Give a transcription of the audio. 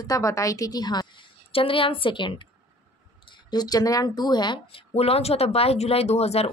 बताई थी कि हाँ, चंद्रयान सेकेंड जो चंद्रयान 2 है वो लॉन्च हुआ था 22 जुलाई 2000।